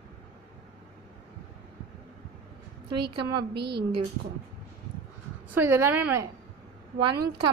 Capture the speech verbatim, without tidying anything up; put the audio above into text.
Three comma B இங்கே இருக்கும். So இதெல்லாமே நம்ம ஒன்.